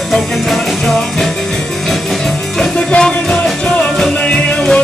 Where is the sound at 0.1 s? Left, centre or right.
Centre.